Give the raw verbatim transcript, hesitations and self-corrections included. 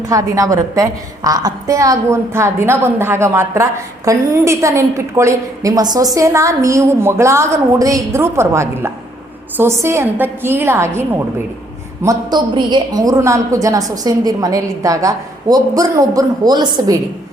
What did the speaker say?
ದಿನ ಬರುತ್ತೆ. ಆ ಅತ್ತೆ ಆಗುವಂಥ ದಿನ ಬಂದಾಗ ಮಾತ್ರ ಖಂಡಿತ ನೆನ್ಪಿಟ್ಕೊಳ್ಳಿ, ನಿಮ್ಮ ಸೊಸೆನ ನೀವು ಮಗಳಾಗ ನೋಡದೇ ಇದ್ದರೂ ಪರವಾಗಿಲ್ಲ, ಸೊಸೆ ಅಂತ ಕೀಳಾಗಿ ನೋಡಬೇಡಿ. ಮತ್ತೊಬ್ಬರಿಗೆ ಮೂರು ನಾಲ್ಕು ಜನ ಸೊಸೆಂದಿರ ಮನೆಯಲ್ಲಿದ್ದಾಗ ಒಬ್ಬರನ್ನೊಬ್ಬರನ್ನ ಹೋಲಿಸಬೇಡಿ.